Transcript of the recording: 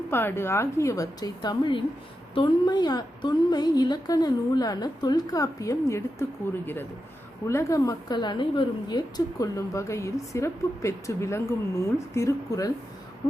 பண்பாடு ஆகியவற்றை தமிழின் தொன்மை இலக்கண நூலான தொல்காப்பியம் எடுத்து கூறுகிறது. உலக மக்கள் அனைவரும் ஏற்றுக்கொள்ளும் வகையில் சிறப்பு பெற்று விளங்கும் நூல் திருக்குறள்.